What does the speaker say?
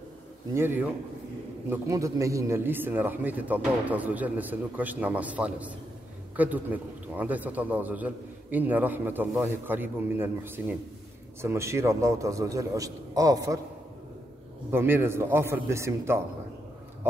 Njeriu nuk mundet me hi në listën e rahmetit të Allahut Azza wa Jall nëse nuk është namazfalës. Këtë duhet me kuptu. Andaj thot Allahu Azza wa Jall, inna rahmetallahi qaribun minal muhsinin. Se mëshira e Allahut Azza wa Jall është afër bëmirësve, afër besimtarëve.